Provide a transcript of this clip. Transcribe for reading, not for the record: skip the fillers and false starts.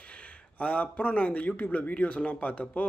அப்புறம் நான் இந்த யூடியூப்பில் வீடியோஸ் எல்லாம் பார்த்தப்போ.